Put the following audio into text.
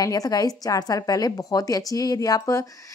लिया था गाइस 4 साल पहले, बहुत ही अच्छी है। यदि आप